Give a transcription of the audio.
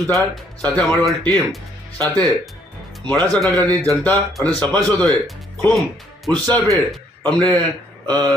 સુતાર સાથે અમારી ટીમ સાથે મોડાસા નગરની જનતા અને સભાસદોએ ખૂબ ઉત્સાહભેર અમને.